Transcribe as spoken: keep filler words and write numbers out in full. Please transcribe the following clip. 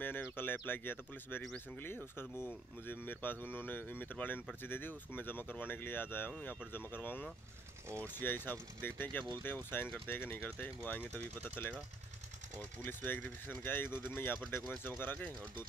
मैंने कल अप्लाई किया था पुलिस वेरिफिकेशन के लिए, उसका वो मुझे मेरे पास उन्होंने मित्र वाले ने पर्ची दे दी, उसको मैं जमा करवाने के लिए आज आया हूँ। यहाँ पर जमा करवाऊँगा और सी आई साहब देखते हैं क्या बोलते हैं, वो साइन करते हैं कि नहीं करते, वो आएंगे तभी पता चलेगा। और पुलिस वेरिफिकेशन क्या है, एक दो दिन में यहाँ पर डॉक्यूमेंट्स जमा करा के और दो।